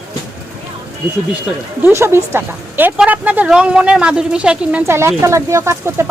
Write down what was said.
220 টাকা। 220 টাকা। এরপর আপনাদের রং মনের মাধুরী মিশাই কিনবেন, চাইলে এক কালার দিয়েও কাজ করতে।